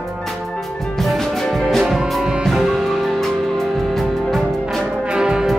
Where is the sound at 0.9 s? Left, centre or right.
Centre.